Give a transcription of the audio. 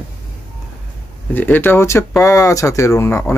এটা হচ্ছে 5 হাতের ওড়না।